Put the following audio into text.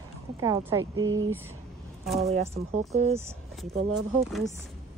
I think I'll take these. Oh, we have some hookahs. People love hookahs.